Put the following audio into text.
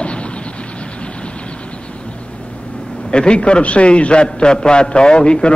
If he could have seized that plateau, he could